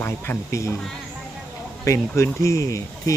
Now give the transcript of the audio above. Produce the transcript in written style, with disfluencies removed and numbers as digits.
ลายพันปี เป็นพื้นที่ที่